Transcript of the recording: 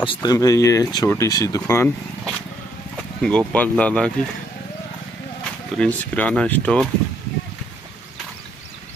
रास्ते में ये छोटी सी दुकान गोपाल दादा की, प्रिंस किराना स्टोर।